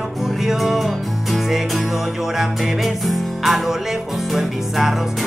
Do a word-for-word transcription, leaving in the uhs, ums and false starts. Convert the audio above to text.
Ocurrió. Seguido lloran bebés a lo lejos o en bizarros.